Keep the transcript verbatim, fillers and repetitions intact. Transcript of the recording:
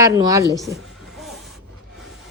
નું હાલે છે.